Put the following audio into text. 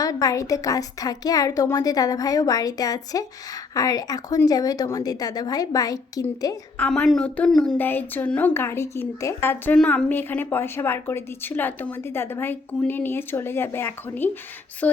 বাড়িতে কাজ থাকে, আর তোমাদের দাদাভাইও বাড়িতে আছে। আর এখন যাবে তোমাদের দাদাভাই বাইক কিনতে, আমার নতুন নুন্দাইয়ের জন্য গাড়ি কিনতে। তার জন্য আমি এখানে পয়সা বার করে দিচ্ছিল, আর তোমাদের দাদাভাই গুনে নিয়ে চলে যাবে এখনই। সো।